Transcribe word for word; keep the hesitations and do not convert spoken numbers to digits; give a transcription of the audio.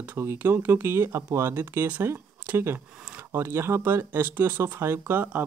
होगी। क्यों? क्योंकि ये अपवादित केस है, ठीक है। और यहाँ पर H two S O five का।